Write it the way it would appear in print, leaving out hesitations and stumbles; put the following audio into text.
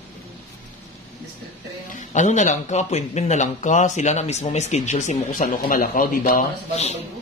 District 3, no? Ano na lang ka, appointment na lang ka. Sila na mismo may schedule si mo kung saan ka malakaw, di ba? Sa Bago.